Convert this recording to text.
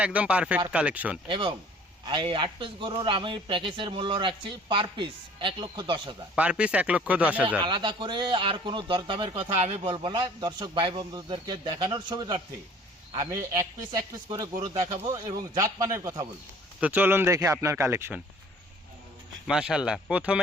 একদম perfect collection. এবং এই 8 পিস গরুর আমি প্যাকেজের মূল্য রাখছি per piece 1,10,000। Per piece 1,10,000। আলাদা করে আর কোনো দরদামের কথা আমি বলবো না। দর্শক ভাই বন্ধুদেরকে দেখানোর সুবিধার্থে আমি এক পিস এক পিস করে গরু দেখাবো এবং জাতমানের কথা বলবো। তো চলুন দেখে আপনার কালেকশন। মাশাল্লাহ, প্রথমে।